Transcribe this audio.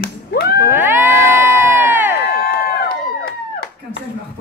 Ouais. Comme ça, je me repose.